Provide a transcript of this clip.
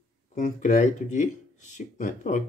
Com crédito de 50. Ó,